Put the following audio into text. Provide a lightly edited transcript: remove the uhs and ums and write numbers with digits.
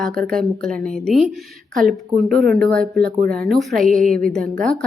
కాకరకాయ ముక్కలు అనేది కలుపుకుంటూ రెండు వైపులా కూడాను ఫ్రై అయ్యే విధంగా.